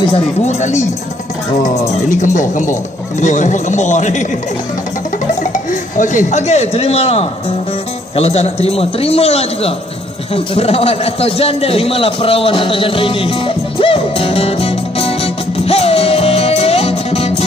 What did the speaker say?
Sehari dua kali. Oh, ini kembor, kembor. Kembor, kembor ni. Okey. Okey, terimalah. Kalau tak nak terima, terimalah juga. Perawan atau janda. Terimalah perawan atau janda ini. Hey.